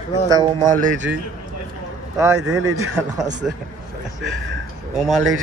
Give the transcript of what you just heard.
Bitta Omonlikchi. Haydi hele jalasi. Omonlik.